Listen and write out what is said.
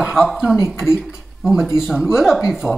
Überhaupt noch net geredt, wo mer des Jahr in Urlaub hinfahren.